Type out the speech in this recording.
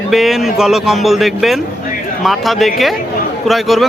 দেখবেন, গলকম্বল দেখবেন, মাথা দেখে ক্রয় করবেন।